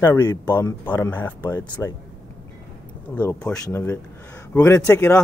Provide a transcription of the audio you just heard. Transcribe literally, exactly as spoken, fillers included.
Not really bottom, bottom half, but it's like a little portion of it. We're gonna take it off.